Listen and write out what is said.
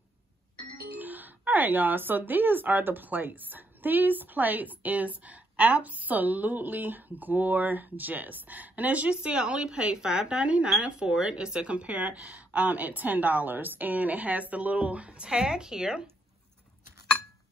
All right, y'all, so these are the plates. These plates is absolutely gorgeous. And as you see, I only paid $5.99 for it. It's a compare at $10. And it has the little tag here.